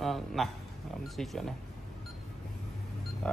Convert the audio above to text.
Này, em di chuyển này.